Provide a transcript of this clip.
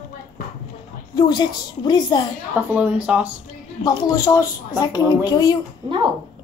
Yo, what is that? Buffalo wing sauce. Buffalo sauce? Is that gonna kill you? No.